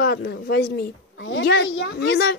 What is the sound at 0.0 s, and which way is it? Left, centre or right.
A woman's voice, left.